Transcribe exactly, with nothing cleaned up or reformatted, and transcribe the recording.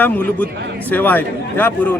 मूलभूत सेवा आहेत त्या पुरवण्या.